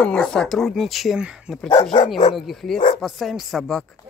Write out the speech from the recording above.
Мы сотрудничаем на протяжении многих лет, спасаем собак.